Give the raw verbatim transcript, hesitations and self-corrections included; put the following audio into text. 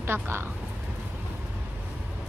টাকা।